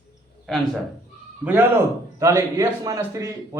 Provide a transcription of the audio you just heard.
Answer. বোঝা গেল? তাহলে x minus three.